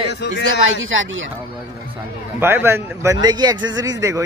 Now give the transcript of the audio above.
इसके भाई की शादी है। भाई बंदे की एक्सेसरीज देखो।